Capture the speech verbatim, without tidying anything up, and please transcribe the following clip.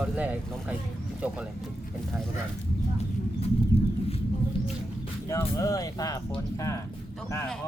ตอนแรกนมไข่จิ้งจกก่อนเลยเป็นไข่มาก่อน พี่น้องเอ้ยฟ้าฝนค่ะฟ้า